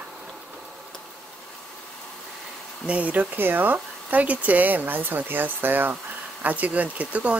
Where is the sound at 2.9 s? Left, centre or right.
Right.